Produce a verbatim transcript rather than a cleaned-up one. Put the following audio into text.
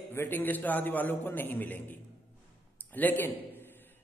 Waiting list आदि वालों को नहीं मिलेंगी। लेकिन।